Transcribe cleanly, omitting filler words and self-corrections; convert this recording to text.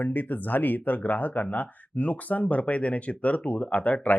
खंडित झाली तर ग्राहकांना नुकसान भरपाई देण्याची तरतूद आता ट्राय.